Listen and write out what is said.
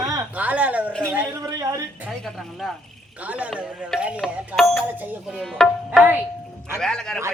காலால விடுற வேலை. நீங்கள் இருவரும் யாரு? கை கட்டுறாங்கல்ல. காலால விடுற வேலையை கரத்தால செய்யக்கூடியவங்க. ஏய். நான் வேலைக்காரன்.